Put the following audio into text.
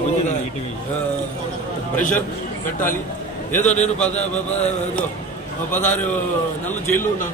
Pressure పెట్టాలి. ఏదో నేను 16 నెలలు జైల్లో ఉన్నాను.